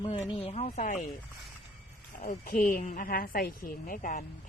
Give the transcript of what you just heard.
มื้อนี้เฮาใส่ เข่งนะคะ ใส่เข่งในการ